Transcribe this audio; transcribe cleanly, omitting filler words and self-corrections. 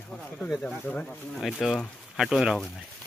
Photo घेते आमचं काय? तो हटवून राहू.